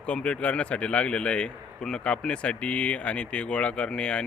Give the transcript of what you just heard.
Complete करण्यासाठी लागलेलं आहे, पूर्ण कापण्यासाठी आणि ते गोळा करणे आणि.